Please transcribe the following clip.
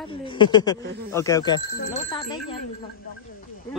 Ok ok.